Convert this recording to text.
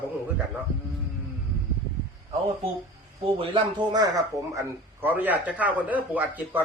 บ่ฮู้คือกันเนาะ เอา ปู่บุรีรัมย์โทรมาครับผม อันขออนุญาตจะเข้าก่อนเด้อ ปู่อัดคลิปก่อน